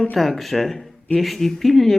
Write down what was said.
Także, jeśli pilnie.